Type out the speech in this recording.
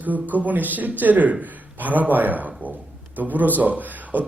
그분의 실제를 바라봐야 하고 더불어서.